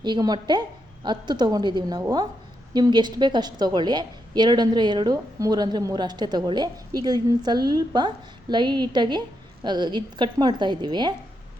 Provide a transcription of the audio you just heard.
ಈಗ ಮೊಟ್ಟೆ 10 ತೊಗೊಂಡಿದ್ದೀವಿ ನಾವು. ನಿಮ್ಗೆ ಎಷ್ಟು ಬೇಕು ಅಷ್ಟು ತೊಗೊಳ್ಳಿ. 2 ಅಂದರೆ 2, 3 ಅಂದರೆ 3 ಅಷ್ಟೇ ತೊಗೊಳ್ಳಿ. ಈಗ ಇದನ್ನ ಸ್ವಲ್ಪ ಲೈಟಾಗಿ ಇದು ಕಟ್ ಮಾಡ್ತಾಯಿದ್ದೀವಿ.